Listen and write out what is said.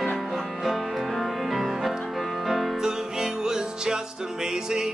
The view was just amazing.